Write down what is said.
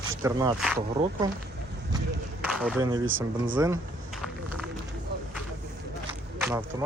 14 року. 1,8 бензин. На автоматі.